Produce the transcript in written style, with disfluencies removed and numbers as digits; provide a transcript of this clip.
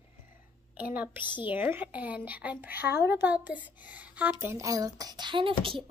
And up here, and I'm proud about this happened. I look kind of cute.